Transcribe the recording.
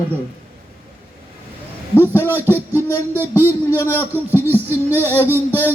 Bu felaket günlerinde 1 milyona yakın Filistinli evinden